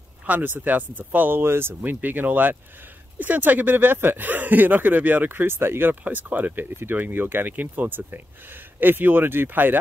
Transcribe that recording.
hundreds of thousands of followers and win big and all that, it's going to take a bit of effort. You're not going to be able to cruise that. You've got to post quite a bit if you're doing the organic influencer thing. If you want to do paid